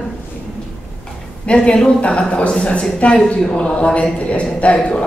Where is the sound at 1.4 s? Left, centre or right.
Left.